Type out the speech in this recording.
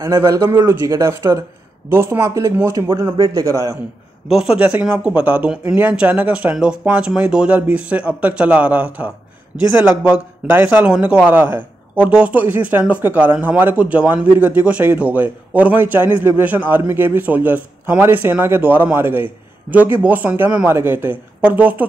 And I welcome you to GK Tapster. दोस्तों मैं आपके लिए एक most important update लेकर आया हूं। दोस्तों जैसे कि मैं आपको बता दूं, इंडिया एंड चाइना का स्टैंड ऑफ 5 मई 2020 से अब तक चला आ रहा था, जिसे लगभग 2.5 साल होने को आ रहा है। और दोस्तों इसी स्टैंड ऑफ के कारण हमारे कुछ जवान वीर गति को शहीद हो गए और वहीं Chinese liberation army के भी सोल्जर्स हमारी सेना के द्वारा मारे गए, जो कि बहुत संख्या में मारे गए थे। पर दोस्तों।